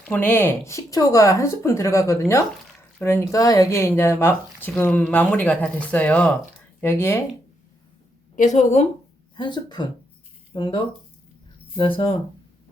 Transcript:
스푼에 식초가 한 스푼 들어가거든요. 그러니까 여기에 이제 지금 마무리가 다 됐어요. 여기에 깨소금 한 스푼 정도 넣어서.